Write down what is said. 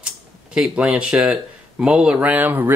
Cate Blanchett, Mola Ram, who